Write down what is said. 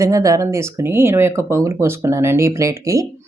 విధంగా దారం తీసుకుని 21 పోగులు పోసుకున్నానండి ఈ ప్లేట్కి.